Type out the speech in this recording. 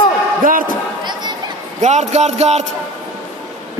Guard. Guard, guard, guard.